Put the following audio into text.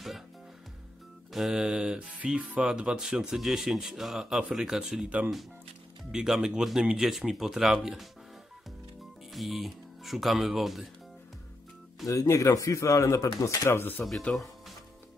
FIFA 2010 Afryka, czyli tam biegamy głodnymi dziećmi po trawie i szukamy wody. Nie gram w FIFA, ale na pewno sprawdzę sobie to.